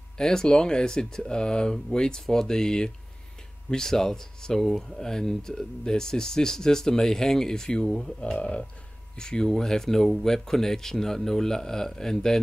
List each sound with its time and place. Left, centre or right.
0.2 s speech: centre
8.4 s a sound: left
9.1 s speech: centre